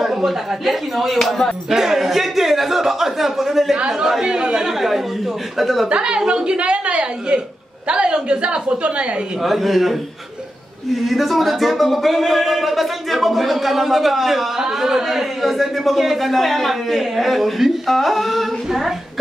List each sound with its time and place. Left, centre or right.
0.0 s speech: centre
4.2 s speech: right
5.6 s speech: centre
5.9 s a woman's voice: right
9.4 s speech: centre
11.1 s speech: centre
14.6 s speech: centre
15.0 s speech: centre